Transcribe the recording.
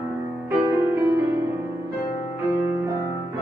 (no speech)